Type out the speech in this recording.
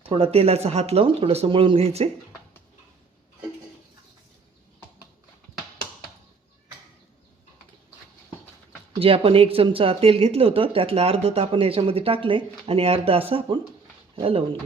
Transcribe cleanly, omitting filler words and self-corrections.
थोडा तेलाचा हात लावून थोडंसं मळून घ्यायचे. जे आपण 1 चमचा तेल घेतलं होतं त्यातलं अर्ध तर आपण याच्यामध्ये टाकले आणि अर्ध असं आपण ह्याला लावून घेऊ.